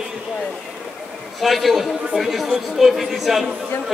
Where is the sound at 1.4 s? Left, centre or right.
Centre.